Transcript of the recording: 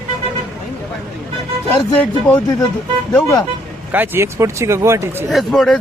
401ची पावती देतो, देऊ का? कायची, एक्सपोर्टची का गुवाहाटीची? एक्सपोर्ट.